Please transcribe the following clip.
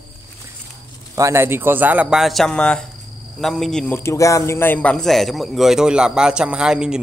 Loại này thì có giá là 350.000 1 kg, nhưng nay em bán rẻ cho mọi người thôi là 320.000.